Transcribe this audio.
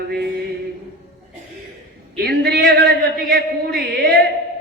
ಇಂದ್ರಿಯಗಳ ಜೊತೆಗೆ ಕೂಡಿ.